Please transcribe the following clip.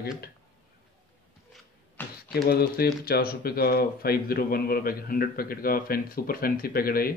उसके बाद दोस्तों ये 50 रुपये का 501 वाला पैकेट, 100 पैकेट का super fancy packet है ये।